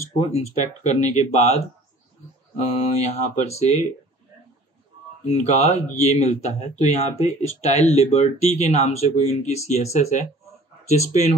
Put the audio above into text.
इसको इंस्पेक्ट करने के बाद यहाँ पर से इनका ये मिलता है। तो यहाँ पे स्टाइल लिबर्टी के नाम से कोई उनकी CSS है जिस पे।